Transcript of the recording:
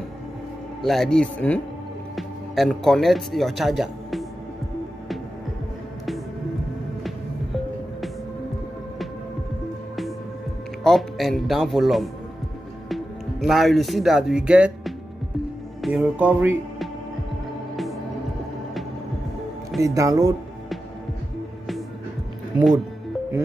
Like this, and connect your charger. Up and down volume. Now you see that we get the recovery, the download mode.